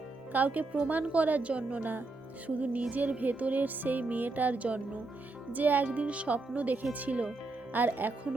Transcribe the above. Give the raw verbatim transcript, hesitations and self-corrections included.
কাউকে প্রমাণ করার জন্য না, শুধু নিজের ভেতরের সেই মেয়েটার জন্য যে একদিন স্বপ্ন দেখেছিল আর এখনও।